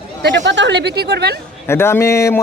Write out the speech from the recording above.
তো এটা কত হলে বিক্রি করবেন? এটা আমি।